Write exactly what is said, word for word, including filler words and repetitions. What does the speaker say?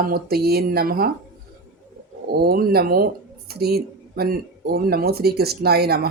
మూర్తయే నమః. ఓం నమో శ్రీ ఓం నమో శ్రీకృష్ణాయ నమః.